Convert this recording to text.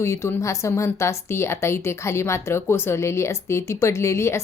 इथून असं म्हणताच ती आता इथे खाली मात्र कोसळलेली असते, ती पडलेली असते.